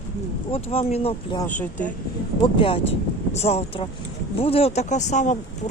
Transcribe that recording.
От вам і на пляж іти. Опять завтра. Буде така сама.